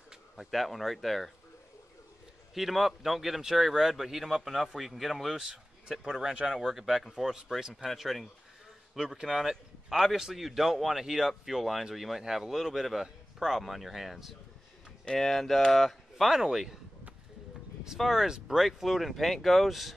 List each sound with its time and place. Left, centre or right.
0.4 s speech: centre
2.5 s speech: centre
8.9 s speech: centre
15.1 s speech: centre
17.9 s speech: centre
18.7 s speech: centre